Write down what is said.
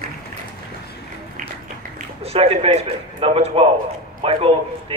The second baseman, number 12, Michael.